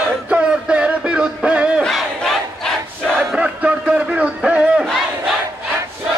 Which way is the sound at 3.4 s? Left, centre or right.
Centre.